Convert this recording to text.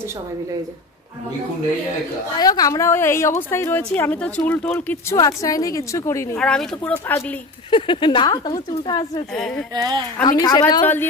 সবাই মিলে এই যে। যাই হোক, আমরা ওই এই অবস্থায় রয়েছি। আমি তো চুল টুল কিচ্ছু আঁচড়াইনি, কিচ্ছু করিনি। আর আমি তো পুরো পাগলি। না, তবু চুলটা আঁচড়েছে। আমি খাবার জল দিয়ে।